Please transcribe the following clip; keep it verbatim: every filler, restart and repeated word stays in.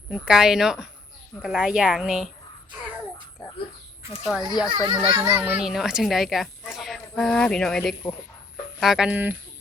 มันไกลเนาะมันก็หลายอย่างนี่ ก็ มาซอยเวียกเพิ่นหั่นแหละพี่น้องมื้อนี้เนาะจังใดก็ ว้าพี่น้องไอ้เด็กกู พากัน